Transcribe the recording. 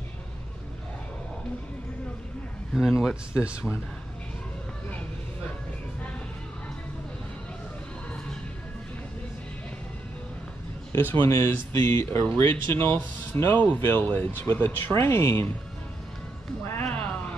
And then what's this one? This one is the original Snow Village with a train. Wow.